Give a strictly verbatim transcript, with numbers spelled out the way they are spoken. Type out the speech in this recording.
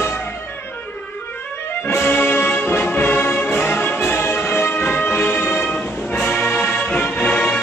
(no speech)